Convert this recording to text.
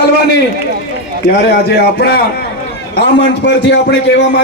ચાલવાની. ત્યારે આજે આપણા આ મંચ પરથી આપણે કહેવામાં